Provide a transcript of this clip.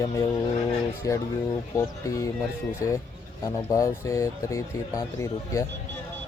એવું શેરડિયું પોપટી મરચું છે. આનો ભાવ છે 30થી 35 રૂપિયા.